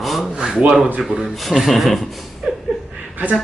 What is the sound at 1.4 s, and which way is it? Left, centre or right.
Speech, centre.